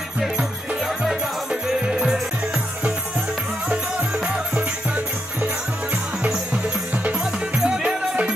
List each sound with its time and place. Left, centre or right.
0.2 s music: centre
4.3 s music: centre
7.1 s music: centre